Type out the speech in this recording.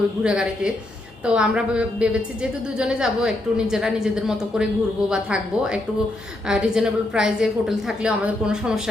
ঘুরে গাড়িতে। তো আমরা ভেবেছি যেহেতু দুজনে যাব, একটু নিজেরা নিজেদের মতো করে ঘুরবো বা থাকবো, একটু রিজনেবল প্রাইসে হোটেল থাকলেও আমাদের কোনো সমস্যা।